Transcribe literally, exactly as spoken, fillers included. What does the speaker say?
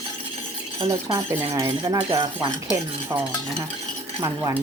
ว่ารสชาติเป็นยังไงมันก็น่าจะหวานเค็มพอนะคะ มันหวาน